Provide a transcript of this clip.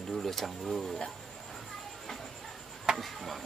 Dulu, Cang, dulu. Ih,